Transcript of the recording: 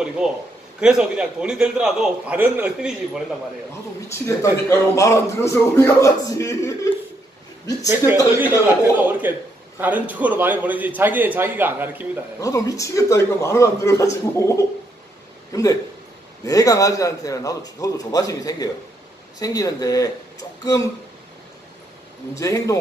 버리고 그래서 그냥 돈이 들더라도 다른 어린이집 보낸단 말이에요. 나도 미치겠다니까요. 말 안 들어서 우리 강아지. 그렇게 어린이집 갈 때도 이렇게 다른 쪽으로 많이 보내지 자기가 안 가르칩니다. 예. 나도 미치겠다니까, 말을 안 들어가지고. 근데 내 강아지한테는 저도 조바심이 생겨요. 생기는데 조금 문제 행동.